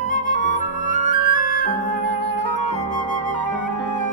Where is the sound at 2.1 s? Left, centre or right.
Right.